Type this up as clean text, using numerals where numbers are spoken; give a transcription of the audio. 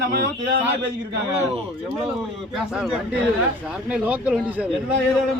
நம்ம தெரியாத மாதிரி பேசிக்கிட்டு இருக்காங்க. லோக்கல் வண்டி சார். எல்லா ஏரியாலும்.